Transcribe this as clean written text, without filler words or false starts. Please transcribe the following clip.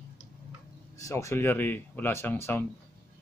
Sa auxiliary, wala siyang sound.